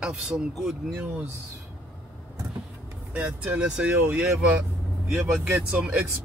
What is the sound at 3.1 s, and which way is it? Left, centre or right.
Speech, right.